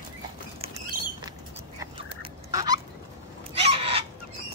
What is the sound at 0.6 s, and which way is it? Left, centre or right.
Patter, centre.